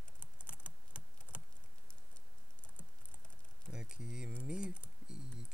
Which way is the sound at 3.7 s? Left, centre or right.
Centre.